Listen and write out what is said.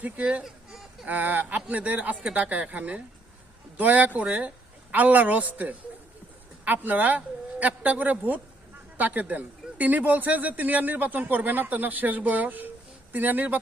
থেকে আপনাদের আজকে ডাকা এখানে, দয়া করে আল্লাহর হস্তে আপনারা একটা করে ভোট তাকে দেন। তিনি বলছে যে তিনি আর নির্বাচন করবেন না, তেনার শেষ বয়স, তিনি আর নির্বাচন।